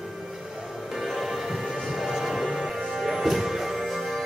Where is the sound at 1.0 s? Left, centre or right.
Centre.